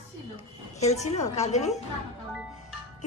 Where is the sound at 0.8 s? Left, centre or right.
Left.